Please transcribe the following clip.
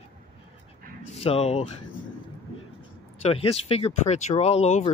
So his fingerprints are all over